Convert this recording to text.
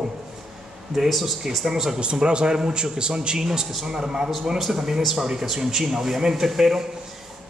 De esos que estamos acostumbrados a ver mucho, que son chinos, que son armados. Bueno, este también es fabricación china, obviamente, pero